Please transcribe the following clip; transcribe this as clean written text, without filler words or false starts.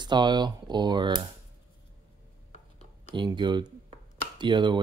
Style, or you can go the other way.